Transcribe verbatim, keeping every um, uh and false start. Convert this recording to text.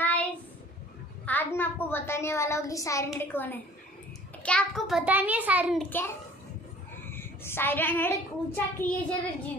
Guys, आज मैं आपको बताने वाला हूँ कि सायरन हेड कौन है। क्या आपको पता नहीं है सायरन हेड क्या है? सायरन हेड एक ऊंचा क्रिएचर है।